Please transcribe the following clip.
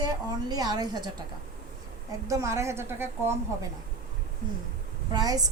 Only 2500 টাকা, একদম 2500 টাকা, কম হবে না। প্রাইস।